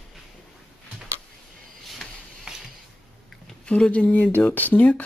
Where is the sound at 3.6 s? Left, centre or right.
Left.